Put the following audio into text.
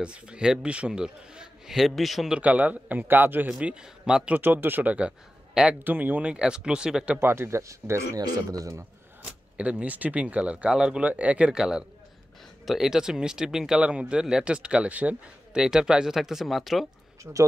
Heavy সুন্দর, heavy সুন্দর colour এবং কাজও হেভি, মাত্র 1400 টাকা। একদম ইউনিক এক্সক্লুসিভ একটা পার্টি ড্রেস নিয়ে আসছে আপনাদের জন্য। এটা মিষ্টি পিঙ্ক কালার, কালারগুলো একের কালার। তো এটা হচ্ছে মিষ্টি পিঙ্ক কালার মধ্যে লেটেস্ট কালেকশন। তো এটার প্রাইসও থাকতেছে মাত্র।